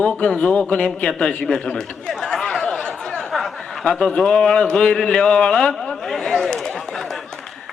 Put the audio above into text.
Joke joke એમ કહેતા છે બેઠા બેઠા. આ તો જોવા વાળા જોઈ લેવા વાળા.